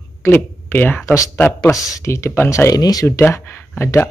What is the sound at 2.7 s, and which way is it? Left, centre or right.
Speech, left.